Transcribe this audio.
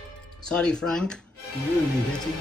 Sorry, Frank, you and me, Betty.